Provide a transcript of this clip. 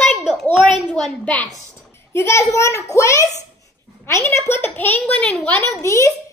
Like the orange one best. You guys want a quiz? I'm going to put the penguin in one of these.